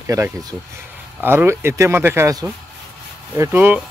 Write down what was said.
ৰাখিছোঁ। আৰু এতিয়া মই দেখাই আছোঁ এইটো।